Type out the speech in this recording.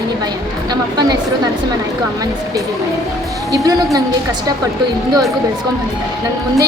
ಬಾಯಿ ಅಂತ. ನಮ್ಮ ಅಪ್ಪನ ಹೆಸರು ನರಸಿಂಹ ನಾಯ್ಕ, ಅಮ್ಮನ ಹೆಸರು ಬೇಬಿಬಾಯಿ ಅಂತ. ಇಬ್ಬರೂ ನನಗೆ ಕಷ್ಟಪಟ್ಟು ಇಂದುವರೆಗೂ ಬೆಳೆಸ್ಕೊಂಡು ಬಂದಿದ್ದಾರೆ. ನನ್ನ ಮುಂದೆ.